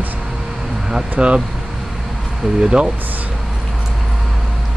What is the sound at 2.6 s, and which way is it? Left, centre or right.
Speech, centre.